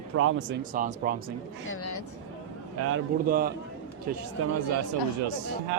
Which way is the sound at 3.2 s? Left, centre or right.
Right.